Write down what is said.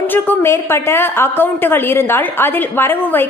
ஒன்றுக்கும் மேற்பட்ட அக்கவுண்டுகள் இருந்தால் அதில் வரவு.